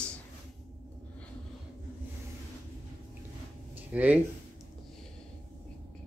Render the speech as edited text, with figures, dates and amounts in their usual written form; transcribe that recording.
Okay.